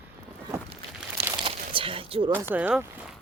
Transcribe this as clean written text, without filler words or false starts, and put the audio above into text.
자, 이쪽으로 와서요.